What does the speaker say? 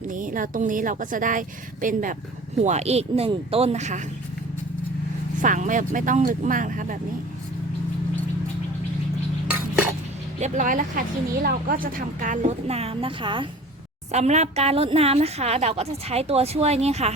นี้แล้วตรงนี้เราก็จะได้เป็นแบบหัวอีกหนึ่งต้นนะคะ ฝังไม่ต้องลึกมากนะคะ แบบนี้ เรียบร้อยแล้วค่ะ ทีนี้เราก็จะทำการรดน้ำนะคะ สำหรับการรดน้ำนะคะเราก็จะใช้ตัวช่วยนี่ค่ะ